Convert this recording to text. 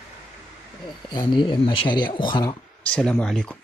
يعني مشاريع أخرى. السلام عليكم.